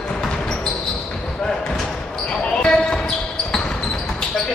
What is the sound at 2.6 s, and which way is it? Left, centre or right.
Basketball bounce, centre.